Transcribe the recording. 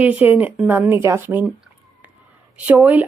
വീഴ്ചതിന് നന്ദി ജാസ്മിൻ. ഷോയിൽ.